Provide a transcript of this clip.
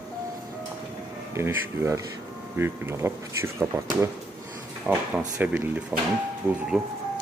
Geniş, güzel, büyük bir dolap. Çift kapaklı. Alttan sebilli falan, buzlu.